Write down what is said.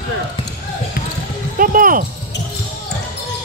Stop ball.